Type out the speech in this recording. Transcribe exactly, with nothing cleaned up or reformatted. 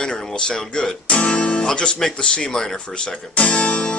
And will sound good. I'll just make the C minor for a second.